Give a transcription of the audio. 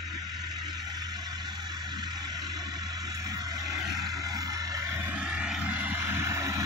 (no speech)